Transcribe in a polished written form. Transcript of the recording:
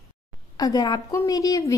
अगर आपको मेरी ये